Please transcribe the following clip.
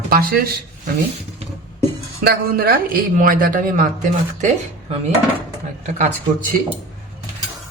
পাশের আমি দেখো বন্ধুরা, এই ময়দাটা আমি মাখতে মাখতে আমি একটা কাজ করছি।